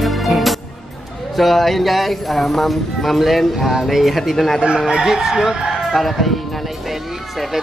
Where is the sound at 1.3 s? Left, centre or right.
Centre.